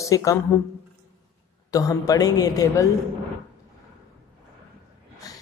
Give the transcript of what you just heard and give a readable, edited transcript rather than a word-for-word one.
से कम हो। तो हम पढ़ेंगे टेबल।